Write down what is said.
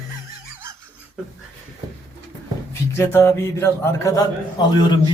Fikret abiyi biraz arkadan alıyorum.